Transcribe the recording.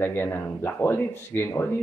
Lagyan ng black olives, green olives.